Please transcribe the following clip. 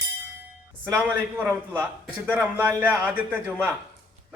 അസ്സലാമു അലൈക്കും വറഹ്മത്തുള്ളാഹി. വിശുദ്ധ റംസാനിലെ ആദ്യത്തെ ജുമ.